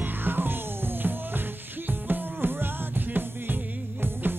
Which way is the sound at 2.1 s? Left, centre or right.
Right.